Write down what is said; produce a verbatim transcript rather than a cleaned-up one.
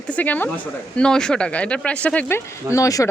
কেমন? নয়শো টাকা। এটার প্রাইসটা থাকবে নয়শো।